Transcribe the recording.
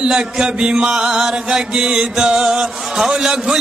لکه بیمار غږېده او له.